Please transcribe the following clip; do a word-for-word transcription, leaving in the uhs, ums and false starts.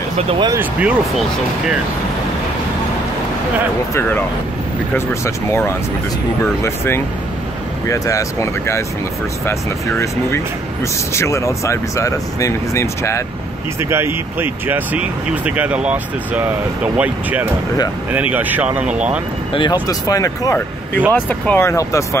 But the weather's beautiful, so who cares? All right, we'll figure it out. Because we're such morons with this Uber Lyft thing, we had to ask one of the guys from the first Fast and the Furious movie, who's chilling outside beside us. His name, his name's Chad. He's the guy, he played Jesse. He was the guy that lost his, uh, the white Jetta. Yeah. And then he got shot on the lawn. And he helped us find a car. He lost a car and helped us find